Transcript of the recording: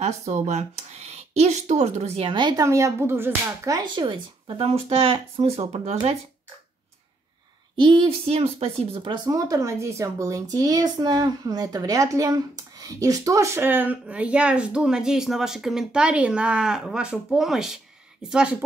Особо. И что ж, друзья, на этом я буду уже заканчивать, потому что смысл продолжать. И всем спасибо за просмотр, надеюсь, вам было интересно, это вряд ли. И что ж, я жду, надеюсь, на ваши комментарии, на вашу помощь. И с вашей